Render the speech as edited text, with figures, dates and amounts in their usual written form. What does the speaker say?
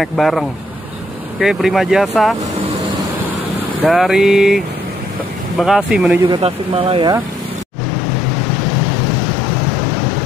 Naik bareng. Oke, Primajasa dari Bekasi menuju ke Tasikmalaya.